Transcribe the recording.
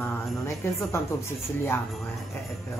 Non è che so tanto siciliano, però.